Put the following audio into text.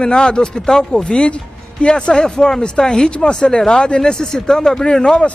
Hospital Covid, e essa reforma está em ritmo acelerado e necessitando abrir novas